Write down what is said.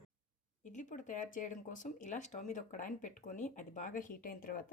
ఇడ్లీ పొడి తయారు చేయడం కోసం ఇలా స్టవ్ మీద ఒక కడాయిని పెట్టుకొని అది బాగా హీట్ అయిన తర్వాత.